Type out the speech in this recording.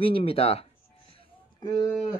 윈입니다.